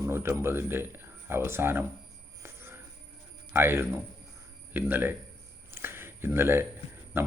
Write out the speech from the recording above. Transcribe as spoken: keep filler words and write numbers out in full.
തൊണ്ണൂറ്റൊമ്പതിന്റെ അവസാനം ആയിരുന്നു ഇന്നലെ. ഇന്നലെ.